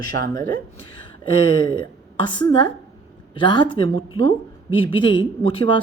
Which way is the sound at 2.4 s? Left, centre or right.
Centre.